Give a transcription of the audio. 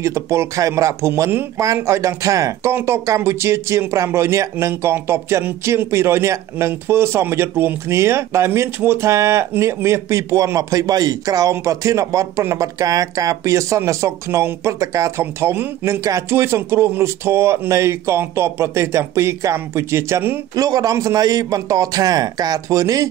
យុទ្ធពលខេមរៈភូមិន្ទបានឲ្យដឹងថា កងទ័ពកម្ពុជាជាង500នាក់ និងកងទ័ពចិនជាង200នាក់ នឹងធ្វើសមយុទ្ធរួមគ្នាដែលមានឈ្មោះថានាគមាស2023 ក្រោមប្រធានបទប្រតិបត្តិការការពារសន្តិសុខក្នុងព្រឹត្តិការណ៍ធំៗ និងការជួយសង្គ្រោះមនុស្សធម៌នៃកងទ័ពប្រទេសទាំងពីរកម្ពុជាចិន។ លោកឧត្តមសេនីយ៍បន្តថា ការធ្វើនេះ